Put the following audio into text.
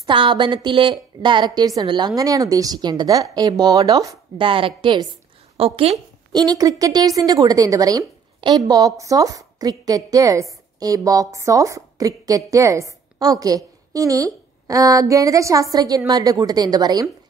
സ്ഥാപനത്തിലെ ഡയറക്ടേഴ്സ് ഉണ്ടല്ലോ, അങ്ങനെയാണ് ഉദ്ദേശിക്കേണ്ടത്. A board of directors. Okay, ഇനി ക്രിക്കറ്റേഴ്സിന്റെ കൂട്ടത്തിൽ എന്ത് പറയും? A box of cricketers. A box of cricketers. Okay, ഇനി ഗണിതശാസ്ത്രജ്ഞന്മാരുടെ കൂട്ടത്തിൽ എന്ത് പറയും?